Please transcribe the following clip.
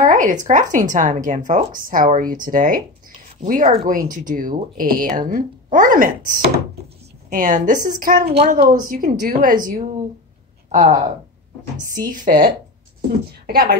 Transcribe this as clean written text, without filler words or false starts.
All right, it's crafting time again, folks. How are you today? We are going to do an ornament. And this is kind of one of those you can do as you see fit. I got my